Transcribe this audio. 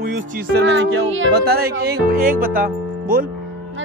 हुई उस चीज से मैंने क्या बता रहा, एक बता बोल।